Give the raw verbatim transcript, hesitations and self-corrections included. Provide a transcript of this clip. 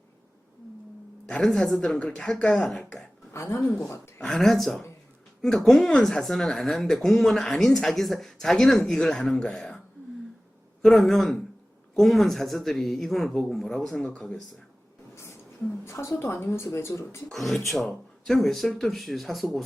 다른 사서들은 그렇게 할까요? 안 할까요? 안 하는 것 같아요. 안 하죠. 네. 그러니까 공무원 사서는 안 하는데 공무원 아닌 자기, 자기는 이걸 하는 거예요. 그러면 공무원 사서들이 이분을 보고 뭐라고 생각하겠어요? 음, 사서도 아니면서 왜 저러지? 그렇죠. 쟤 왜 쓸데없이 사서고.